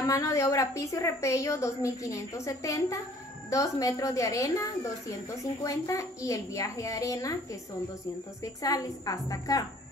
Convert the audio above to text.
Mano de obra piso y repello 2.570, 2 metros de arena 250 y el viaje de arena que son 200 quetzales hasta acá.